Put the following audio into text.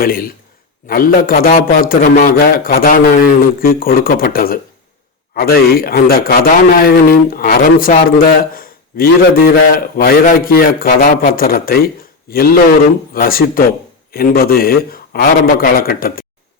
நல்ல கதாபாத்திரமாக கதாநாயகனுக்கு கொடுக்கப்பட்டது. அதை அந்த கதாநாயகனின் அறம் சார்ந்த வீரதீர வைராக்கிய கதாபாத்திரத்தை எல்லோரும் ரசித்தோம் என்பது ஆரம்ப காலகட்டத்தில்.